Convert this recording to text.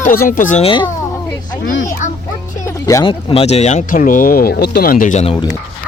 뽀송뽀송해? 맞아, 양털로 옷도 만들잖아, 우리.